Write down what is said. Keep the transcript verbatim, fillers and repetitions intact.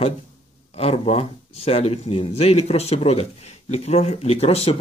أربعة سالب اثنين، زي ال cross product. ال cross.